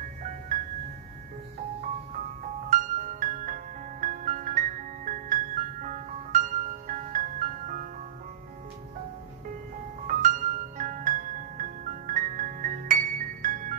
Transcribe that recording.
(no speech)